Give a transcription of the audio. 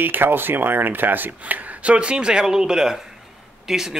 Calcium, iron, and potassium. So it seems they have a little bit of decent